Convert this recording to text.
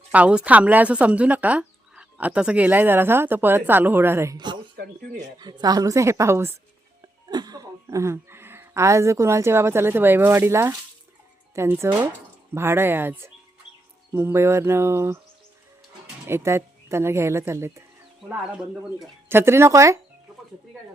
पाऊस थांबलाय असं समजू नका, आता असं गेलाय जरासा, तर परत चालू होणार आहे. पाऊस कंटिन्यू आहे. चालूच आहे पाऊस. आज कुणालचे बाबा चालले ते वैभववाडीला, त्यांचं भाडं आहे आज. मुंबईवरनं येत आहेत, त्यांना घ्यायला चाललेत. मला आडा बंद पण कर. छत्री नको आहे. नको, छत्री काय.